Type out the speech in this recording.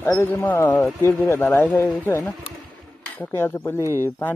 अहिले चाहिँ म तिरतिरे धारा आइसकेको छु होइन। ठ्याक्कै यहाँ चाहिँ पहिले पानी।